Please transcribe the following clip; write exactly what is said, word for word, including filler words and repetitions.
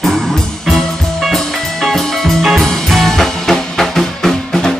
(no speech)